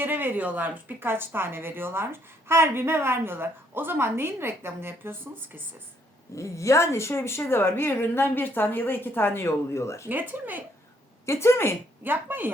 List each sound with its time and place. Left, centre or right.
0.0 s a woman's voice: right
6.3 s a woman's voice: left
10.1 s a woman's voice: right
11.3 s a woman's voice: left
12.0 s a woman's voice: right